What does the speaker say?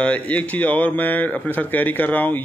एक चीज़ और मैं अपने साथ कैरी कर रहा हूँ।